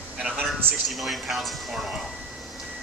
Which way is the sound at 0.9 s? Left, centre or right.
Centre.